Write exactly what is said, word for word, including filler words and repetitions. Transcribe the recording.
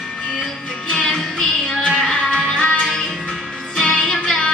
You forgive me your eyes, saying.